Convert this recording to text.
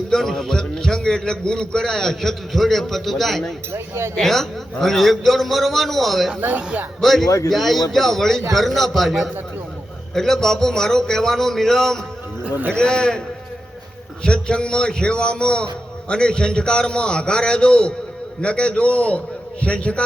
એકદમ સત્સંગ એટલે ગુરુ કરાયા, સત છોડે પત જાય. હે? અને એક દોડ મરવાનું આવે, બસ જ્યાં ઈ જ્યાં વળી ઘર ના પાડ્યો. એટલે બાપુ મારો કહેવાનો મિલમ એટલે સત્સંગમાં, સેવામાં અને સંસ્કારમાં આઘા રહેજો, ન કે જો સંસ્કાર.